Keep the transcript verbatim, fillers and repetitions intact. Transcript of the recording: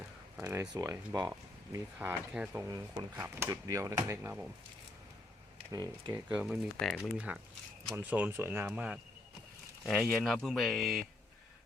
ภายในสวยเบาะมีขาดแค่ตรงคนขับจุดเดียวเล็กๆนะครับผม นี่เกเกอร์ไม่มีแตกไม่มีหักคอนโซลสวยงามมาก แอร์เย็นครับเพิ่งไป